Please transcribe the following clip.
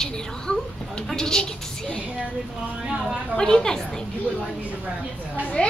At all? Or did she get to see it? What do you guys think? You would like me to wrap this?